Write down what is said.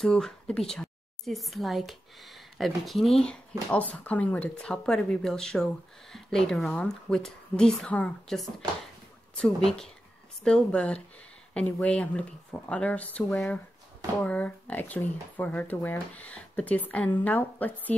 To the beach. This is like a bikini. It's also coming with a top, but we will show later on. With these are just too big still, but anyway, I'm looking for others to wear for her, actually for her to wear. But this, and now let's see.